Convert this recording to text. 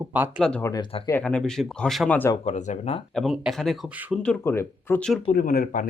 খুব পাতলা ধরনের থাকে, এখানে বেশি ঘষা মাজাও করা যাবে না এবং এখানে খুব সুন্দর করে প্রচুর পরিমাণের পানি।